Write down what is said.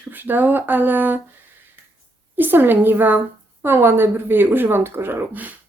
Przydało, ale jestem leniwa, mam ładne brwi, używam tylko żelu.